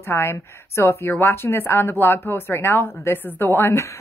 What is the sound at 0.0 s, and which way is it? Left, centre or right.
Speech, left.